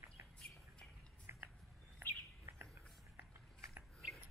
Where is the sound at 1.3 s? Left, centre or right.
Right.